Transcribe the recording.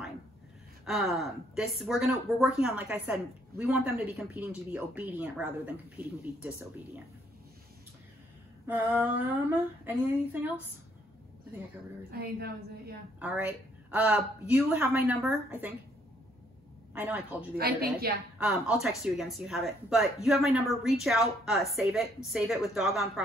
We're working on, like I said, we want them to be competing to be obedient rather than competing to be disobedient. Anything else? I think I covered everything. I think that was it, yeah. All right. You have my number, I think. I know I called you the other day. I think, yeah. I'll text you again so you have it. But you have my number. Reach out, save it. Save it with Dog on Property.